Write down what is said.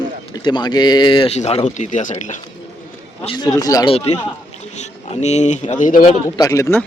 इथे मागे अशी झाडं होती, त्या साईडला अशी सुरूची झाडं होती. आणि आता ही दगड खूप टाकलेत ना.